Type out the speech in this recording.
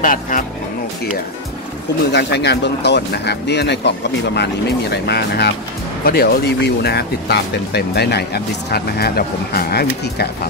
แบตครับของโนเกีย คู่มือการใช้งานเบื้องต้นนะครับนี่ในกล่องก็มีประมาณนี้ไม่มีอะไรมากนะครับ ก็เดี๋ยวรีวิวนะฮะติดตามเต็มๆได้ในแอป Discuss นะฮะเดี๋ยวผมหาวิธีแกะฝา